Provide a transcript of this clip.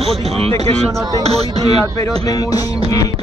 Vos dijiste que yo no tengo idea, pero tengo un.